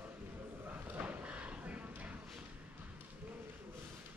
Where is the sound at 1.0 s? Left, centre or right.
Right.